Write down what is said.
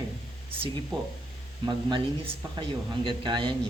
Sige po, magmalinis pa kayo hanggat kaya niyo.